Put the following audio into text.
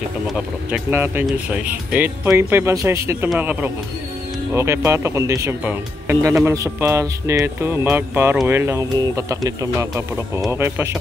Ito mga kaprok. Check natin yung size. 8.5 ang size nito mga kaprok. Okay pa ito, condition pa. Ganda naman sa sapatos nito. Mark Parwell ang tatak nito mga kaprok. Okay pa siya.